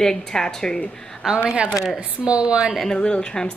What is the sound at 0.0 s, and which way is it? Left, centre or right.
Speech, centre.